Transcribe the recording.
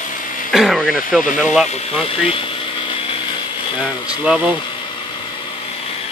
We're going to fill the middle up with concrete, and it's level.